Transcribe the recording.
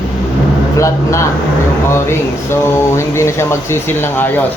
Flat na yung o-ring. So, hindi na siya magsisil ng ayos.